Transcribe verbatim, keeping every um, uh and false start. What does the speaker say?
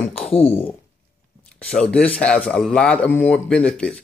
Cool. So this has a lot of more benefits.